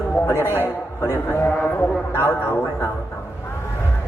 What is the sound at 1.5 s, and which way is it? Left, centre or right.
A woman's voice, left.